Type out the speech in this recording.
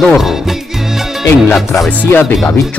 En la travesía de Gavicho.